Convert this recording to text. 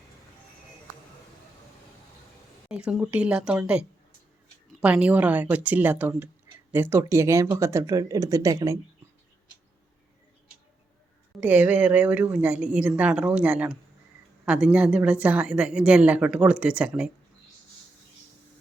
വൈഫും കുട്ടിയില്ലാത്തതുകൊണ്ടേ പണി കുറവാണ്, കൊച്ചില്ലാത്തതുകൊണ്ട്. ദേ തൊട്ടിയൊക്കെ ഞാൻ പൊക്കത്തോട്ട് എടുത്തിട്ടേക്കണേ. ദേ വേറെ ഒരു ഊഞ്ഞാൽ, ഇരുന്നാടണ ഊഞ്ഞാലാണ്. അത് ഞാൻ ഇവിടെ ഇത് ജനലൊക്കെ കൊളുത്തി വെച്ചേക്കണേ.